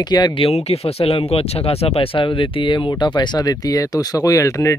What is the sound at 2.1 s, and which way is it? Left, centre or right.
Speech, left.